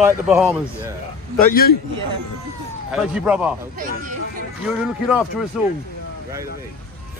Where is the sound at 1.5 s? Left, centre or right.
Left.